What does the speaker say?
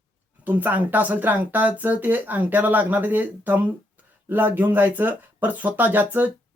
तुमचा अंगठा असेल तर अंगठाचं ते अंगठ्याला लागणारे ते थंबला घेऊन जायचं. परत स्वतः ज्याचं.